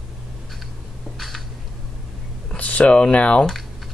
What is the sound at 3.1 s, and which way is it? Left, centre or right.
Speech, left.